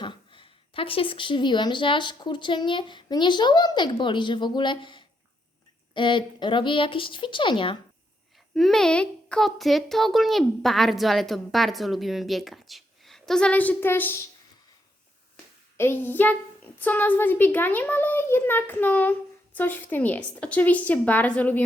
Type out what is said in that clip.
Tak się skrzywiłem, że aż kurczę mnie żołądek boli, że w ogóle robię jakieś ćwiczenia. My, koty, to ogólnie bardzo, ale to bardzo lubimy biegać. To zależy też, co nazwać bieganiem, ale jednak no coś w tym jest. Oczywiście bardzo lubimy.